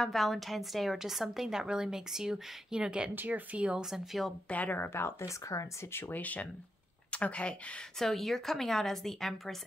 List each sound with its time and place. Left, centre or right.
0.0 s a woman's voice: centre
3.2 s speech: right
3.8 s a woman's voice: centre
4.5 s speech: left
4.7 s speech: left
6.1 s speech: left
8.0 s a woman's voice: centre